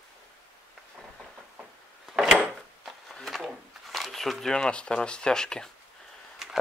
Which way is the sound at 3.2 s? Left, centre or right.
Centre.